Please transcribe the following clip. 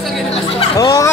Oo nga.